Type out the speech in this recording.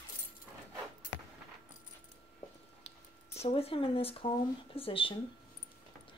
So with him in this calm position,